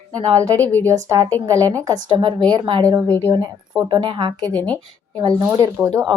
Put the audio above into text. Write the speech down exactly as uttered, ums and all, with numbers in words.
ನಾನು already video ಸ್ಟಾರ್ಟಿಂಗಲ್ಲೇ customer wear ಮಾಡಿರೋ ವಿಡಿಯೋನೇ, ಫೋಟೋನೇ ಹಾಕಿದ್ದೀನಿ, ನೀವು ಅಲ್ಲಿ ನೋಡಿರ್ಬೋದು.